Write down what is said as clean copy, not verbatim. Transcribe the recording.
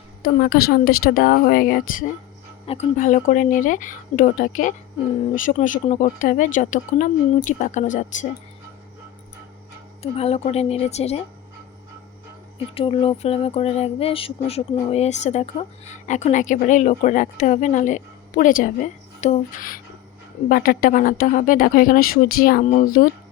তো মাখা সন্দেশটা দেওয়া হয়ে গেছে। এখন ভালো করে নেড়ে ডোটাকে শুকনো শুকনো করতে হবে যতক্ষণ না মুঠি পাকানো যাচ্ছে। তো ভালো করে নেড়ে চেড়ে একটু লো ফ্লেমে করে রাখবে। শুকনো শুকনো হয়ে এসছে দেখো। এখন একেবারেই লো করে রাখতে হবে, নাহলে পুড়ে যাবে। তো বাটারটা বানাতে হবে। দেখো এখানে সুজি, আমুল দুধ।